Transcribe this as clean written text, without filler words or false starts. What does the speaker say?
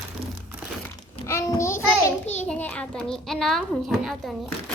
อันนี้ฉันเป็นพี่ฉันจะเอาตัวนี้อันน้องของฉันเอาตัวนี้